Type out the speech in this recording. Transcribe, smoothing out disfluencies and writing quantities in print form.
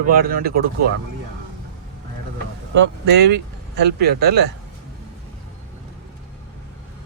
വഴിപാടിന് വേണ്ടി കൊടുക്കുവാണ്. അപ്പം ദേവി ഹെൽപ്പ് ചെയ്യട്ടെ അല്ലേ?